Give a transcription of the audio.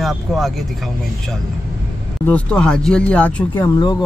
आपको आगे दिखाऊंगा इंशाल्लाह। दोस्तों हाजी अली आ चुके हम लोग।